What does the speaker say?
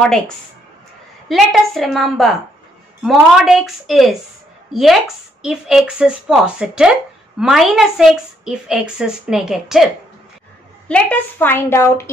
X. Let us remember, mod x is x if x is positive, minus x if x is negative. Let us find out.